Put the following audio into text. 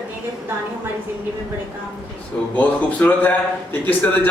हैं कि खुदा ने हमारी ज़िंदगी में बड़े काम किए। सो बहुत खूबसूरत है कि किस कदर।